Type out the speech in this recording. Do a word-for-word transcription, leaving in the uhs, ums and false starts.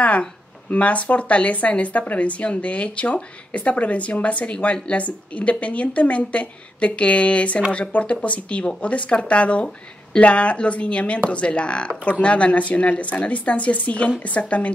Más fortaleza en esta prevención. De hecho, esta prevención va a ser igual, las, independientemente de que se nos reporte positivo o descartado, la, los lineamientos de la Jornada Nacional de Sana Distancia siguen exactamente.